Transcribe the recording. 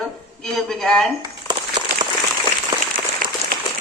Give a big hand.